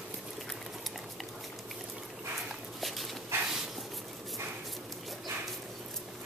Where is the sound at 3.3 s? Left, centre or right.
Right.